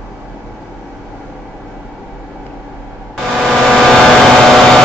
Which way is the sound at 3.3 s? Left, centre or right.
Centre.